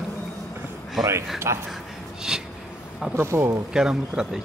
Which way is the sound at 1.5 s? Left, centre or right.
Right.